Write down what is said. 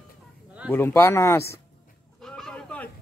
Belum panas.